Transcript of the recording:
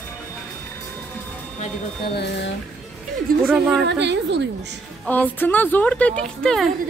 Hadi bakalım. Gümüş Buralarda. herhalde en zoruymuş. Altına zor dedik de. Altına zor.